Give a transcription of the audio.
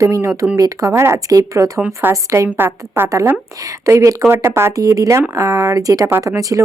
নতুন bed cover, আজকে এই প্রথম ফার্স্ট টাইম পাতালাম। তো এই বেড কভারটা পাতিয়ে দিলাম, আর যেটা পাতানো ছিল।